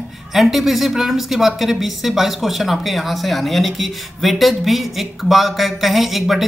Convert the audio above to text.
NTPC prelims की बात करें 20 से 22 क्वेश्चन आपके यहाँ से आने, यानी कि वेटेज भी एक बार कहें 1/